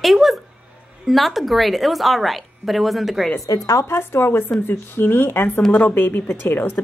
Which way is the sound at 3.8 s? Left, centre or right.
Left.